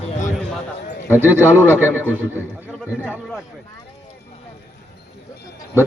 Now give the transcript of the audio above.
હજે ચાલુ રાખે એમ કહું છું.